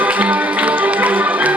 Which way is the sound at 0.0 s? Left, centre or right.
Right.